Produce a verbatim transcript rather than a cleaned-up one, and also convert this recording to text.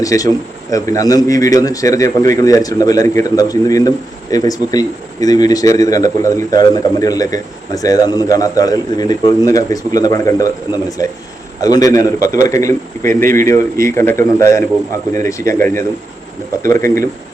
അതിനുശേഷം ഏഹ്, പിന്നെ അന്നും ഈ വീഡിയോ ഒന്ന് ഷെയർ ചെയ്ത് പങ്കുവയ്ക്കണമെന്ന് വിചാരിച്ചിട്ടുണ്ട്. അപ്പോൾ എല്ലാവരും കേട്ടിട്ടുണ്ടാവും. പക്ഷേ ഇന്ന് വീണ്ടും ഈ ഫേസ്ബുക്കിൽ ഇത് വീഡിയോ ഷെയർ ചെയ്ത് കണ്ടപ്പോൾ അതിൽ താഴെ വന്ന കമൻറ്റുകളിലൊക്കെ മനസ്സിലായത് അന്നൊന്നും കാണാത്ത ആളുകൾ ഇത് വീണ്ടും ഇപ്പോൾ ഇന്ന് ഫേസ്ബുക്കിൽ വന്നപ്പോഴാണ് കണ്ടത് എന്ന് മനസ്സിലായി. അതുകൊണ്ട് തന്നെയാണ് ഒരു പത്ത് പേർക്കെങ്കിലും ഇപ്പോൾ എന്റെ ഈ വീഡിയോ, ഈ കണ്ടക്ടറിനുണ്ടായ അനുഭവം, ആ കുഞ്ഞിനെ രക്ഷിക്കാൻ കഴിഞ്ഞതും പത്ത് പേർക്കെങ്കിലും.